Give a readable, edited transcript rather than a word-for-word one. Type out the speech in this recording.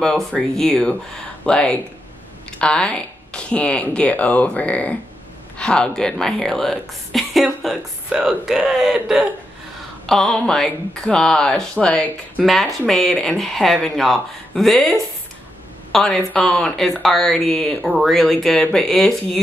For you. Like, I can't get over how good my hair looks. It looks so good. Oh my gosh, like match made in heaven, y'all. This on its own is already really good, but if you